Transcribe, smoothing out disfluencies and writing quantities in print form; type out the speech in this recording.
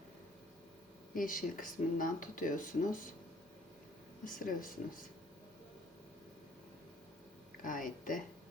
Yeşil kısmından tutuyorsunuz. Isırıyorsunuz. Gayet de.